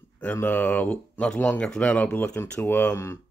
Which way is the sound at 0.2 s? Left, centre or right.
Left.